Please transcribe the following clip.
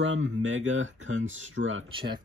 From Mega Construx. Check